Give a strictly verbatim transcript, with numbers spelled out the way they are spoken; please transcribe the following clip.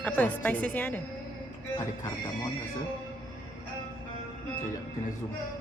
Apa spices yang ada? Ada cardamom rasa. Sekejap, kena zoom.